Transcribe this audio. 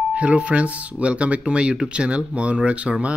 Hello friends, welcome back to my YouTube channel. মই অনুৰাগ শৰ্মা।